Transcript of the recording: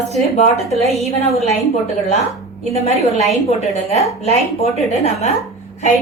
First பாட்டத்தில் ஈவனாக ஒரு line போட்டுக்கிடலாம். இந்த மாதிரி ஒரு லைன் போட்டுடுங்க. லைன் போட்டுட்டு நம்ம ஹைட்.